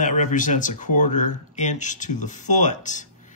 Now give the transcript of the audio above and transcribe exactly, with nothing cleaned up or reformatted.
That represents a quarter inch to the foot.